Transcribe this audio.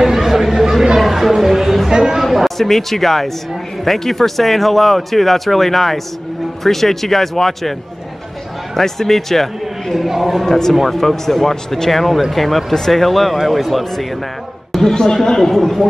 Nice to meet you guys. Thank you for saying hello too. That's really nice. Appreciate you guys watching. Nice to meet you. Got some more folks that watch the channel that came up to say hello. I always love seeing that. Just like that, we'll put a